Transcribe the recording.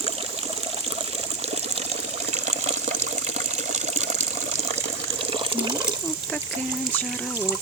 Ну, таке джерело.